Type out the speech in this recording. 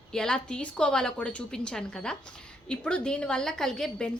ఎలా తీసుకోవాలో కూడా చూపించాను కదా. ఇప్పుడు దీనివల్ల కలిగే